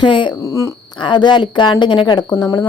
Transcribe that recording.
അത് അലക്കാണ്ട് ഇങ്ങനെ കിടക്കും. നമ്മൾ.